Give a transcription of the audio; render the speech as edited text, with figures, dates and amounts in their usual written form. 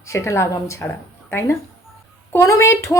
সেটা লাগাম ছাড়া, তাই না? কোনো মেয়ের ঠোঁট।